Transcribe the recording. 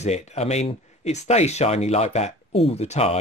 it? I mean, it stays shiny like that all the time.